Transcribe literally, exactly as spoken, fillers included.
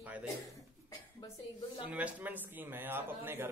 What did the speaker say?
फायदा ही होता है। बस एक दो ही लाख। इन्वेस्टमेंट स्कीम है, आप अपने घर।